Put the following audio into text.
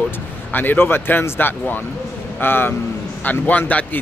And it overturns that one, and one that